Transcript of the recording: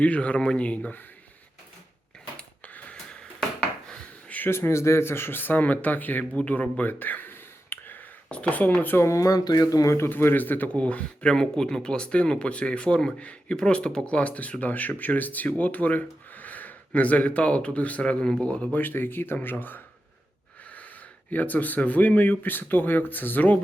Більш гармонійно. Щось мені здається, що саме так я і буду робити. Стосовно цього моменту, я думаю, тут вирізати таку прямокутну пластину по цій формі і просто покласти сюди, щоб через ці отвори не залітало туди всередину болото. Бачите, який там жах. Я це все вимию після того, як це зроблю.